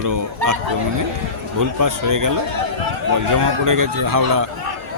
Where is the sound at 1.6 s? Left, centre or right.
Right.